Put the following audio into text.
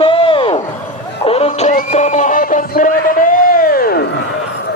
Kurukshetra మహాసంగ్రామము.